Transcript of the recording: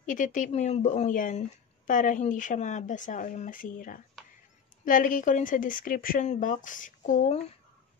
Ititape mo yung buong yan para hindi siya mabasa or masira. Lalagay ko rin sa description box kung